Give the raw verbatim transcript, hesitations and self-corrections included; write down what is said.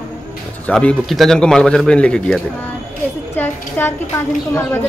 अच्छा अच्छा, अभी कितना जन को माल बाजार में लेके गया थे? हाँ, जैसे चार चार के पाँच जन को माल बाजार।